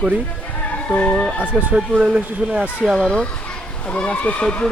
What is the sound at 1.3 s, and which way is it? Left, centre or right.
Speech, right.